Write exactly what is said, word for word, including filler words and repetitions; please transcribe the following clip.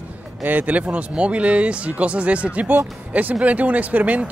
eh, teléfonos móviles y cosas de ese tipo. Es simplemente un experimento.